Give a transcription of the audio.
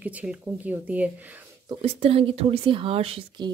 के छिलकों की होती है, तो इस तरह की थोड़ी सी हार्श इसकी।